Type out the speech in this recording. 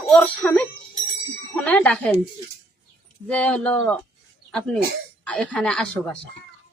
ওর স্বামী ফোনে ডাকে আনছি যে হলো আপনি এখানে আসো বাসা।